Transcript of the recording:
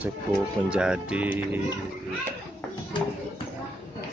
Cukup menjadi.